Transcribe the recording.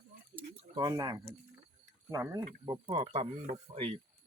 ตอนน้ำครับ น้ำมันบ่พอปั๊มมันบ่พอไอ้